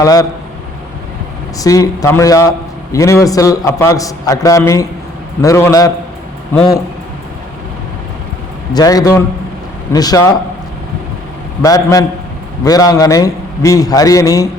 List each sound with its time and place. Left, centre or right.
0.0 s a man's voice: centre
1.5 s a man's voice: centre
8.7 s a man's voice: centre
11.6 s a man's voice: centre